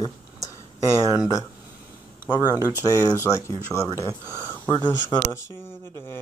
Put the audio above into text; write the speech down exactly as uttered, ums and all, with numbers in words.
And what we're gonna do today is like usual every day. We're just gonna see the day.